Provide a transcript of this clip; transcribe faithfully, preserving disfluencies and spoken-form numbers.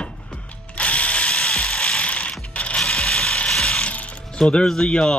So there's the uh,